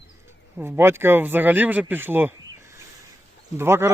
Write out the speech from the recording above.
В батька взагалі вже пішло. Два.